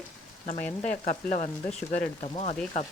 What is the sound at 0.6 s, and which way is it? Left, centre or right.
Frying, centre.